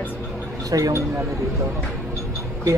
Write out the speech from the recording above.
Siya yung ano dito. Kuya.